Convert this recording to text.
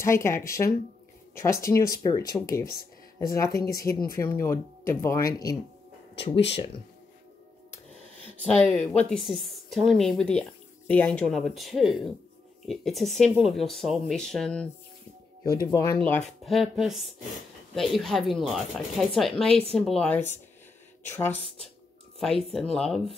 Take action. Trust in your spiritual gifts, as nothing is hidden from your divine intuition. So what this is telling me with the angel number 2, it's a symbol of your soul mission, your divine life purpose that you have in life. Okay, so it may symbolize trust, faith, and love.